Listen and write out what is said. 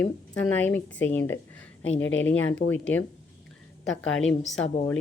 നന്നായി മിക്സ് ചെയ്യുന്നുണ്ട്. അതിന്റെ ഇടയിൽ ഞാൻ പോയിട്ട് തക്കാളിയും സബോളയും.